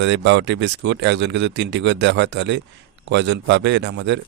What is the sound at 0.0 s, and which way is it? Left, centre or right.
Speech, right.